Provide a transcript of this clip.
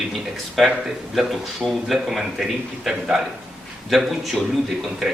Експерти для ток-шоу, для коментарів і так далі. Для будь-чого люди конкретні.